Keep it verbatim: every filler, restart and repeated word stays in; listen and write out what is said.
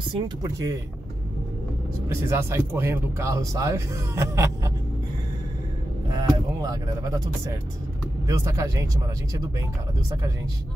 Cinto, porque se eu precisar sair correndo do carro, eu saio. Ah, vamos lá, galera, vai dar tudo certo. Deus tá com a gente, mano. A gente é do bem, cara. Deus tá com a gente.